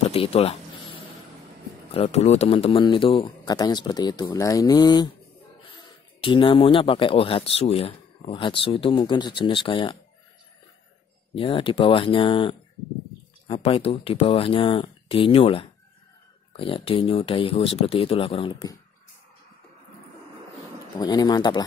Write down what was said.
Seperti itulah. Kalau dulu teman-teman itu katanya seperti itu. Nah ini dinamonya pakai Ohatsu ya. Ohatsu itu mungkin sejenis kayak ya di bawahnya apa itu, di bawahnya Denyo lah, kayak Denyo Daiho seperti itulah kurang lebih. Pokoknya ini mantap lah.